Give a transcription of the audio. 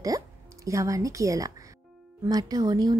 යවන්නේ කියලා. මට ඕනි.